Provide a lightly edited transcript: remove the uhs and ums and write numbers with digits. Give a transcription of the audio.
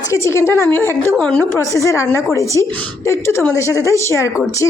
আজকে চিকেনটা আমি একদম অন্য প্রসেসে রান্না করেছি, তো একটু তোমাদের সাথে তাই শেয়ার করছি।